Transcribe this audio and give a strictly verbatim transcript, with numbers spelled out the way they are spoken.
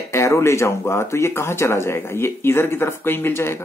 Arrow ले जाऊंगा तो ये कहां चला जाएगा, ये इधर की तरफ कहीं मिल जाएगा।